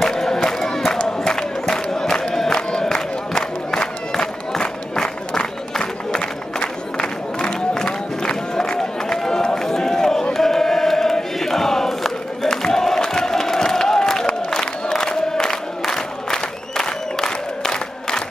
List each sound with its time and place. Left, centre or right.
0.0 s crowd: centre
10.3 s chant: centre
12.6 s crowd: centre